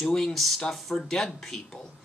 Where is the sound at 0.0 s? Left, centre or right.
Centre.